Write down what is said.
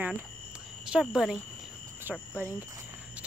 Start budding. Start budding.